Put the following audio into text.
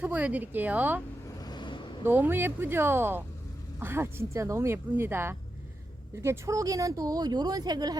보여드릴게요. 너무 예쁘죠? 아, 진짜 너무 예쁩니다. 이렇게 초록이는 또 요런 색을.